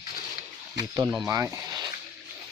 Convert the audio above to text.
มีต้นหน่อไม้